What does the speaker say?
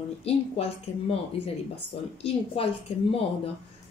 In qualche modo, il re di bastoni, in qualche modo.